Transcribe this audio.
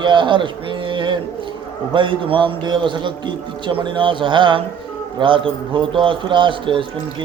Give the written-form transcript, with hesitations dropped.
लक्ष्मीः उपैतु मां देवसखकीर्तिच्च मणिना सह प्रादुर्भूतोऽस्मि राष्ट्रेऽस्मिन्।